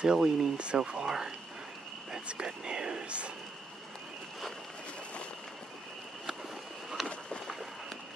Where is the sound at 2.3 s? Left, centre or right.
Right.